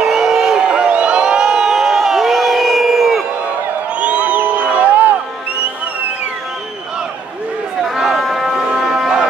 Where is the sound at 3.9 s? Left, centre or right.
Right.